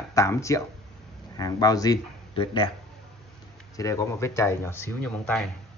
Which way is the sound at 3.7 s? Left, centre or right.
Centre.